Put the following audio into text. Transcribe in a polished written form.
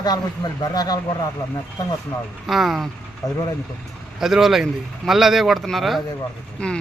రకాలకు వచ్చి మళ్ళీ బర్రెకాలు కూడా రావట్లేదు, మెత్తంగా వస్తున్నారు. 10 రోజులు అయింది కొట్టి. 10 రోజులు అయింది. మళ్ళీ అదే కొడుతున్నారా? అదే కొడుతుంది.